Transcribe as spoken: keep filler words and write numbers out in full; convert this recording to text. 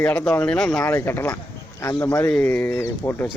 இடத்த வாங்கினீங்கன்னா நாளை கட்டலாம். அந்த மாதிரி போட்டு வச்சு.